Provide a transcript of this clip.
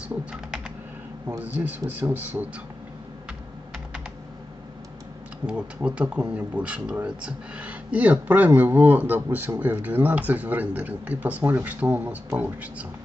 Вот здесь 800. Вот такой мне больше нравится. И отправим его, допустим, F12 в рендеринг. И посмотрим, что у нас получится.